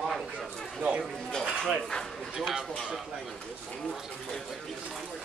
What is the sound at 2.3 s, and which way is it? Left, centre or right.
Speech, centre.